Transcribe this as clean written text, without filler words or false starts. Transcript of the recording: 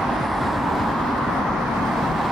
(no speech)